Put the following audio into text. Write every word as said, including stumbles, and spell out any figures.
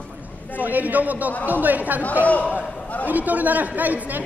そう、襟どんどんどんどんどん襟手繰って、襟取るなら深いですね。